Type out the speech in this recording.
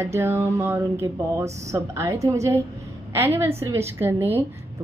Madam और उनके boss सब आए थे मुझे एनिवर्सरी विश करने। तो।